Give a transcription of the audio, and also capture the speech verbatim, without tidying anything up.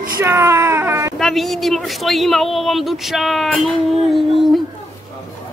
Dućan! Da vidimo što ima u ovom dućanu.